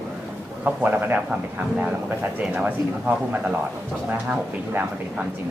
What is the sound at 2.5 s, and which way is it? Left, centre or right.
Speech, centre.